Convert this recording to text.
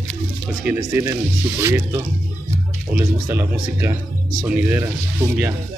Pues quienes tienen su proyecto o les gusta la música sonidera, cumbia.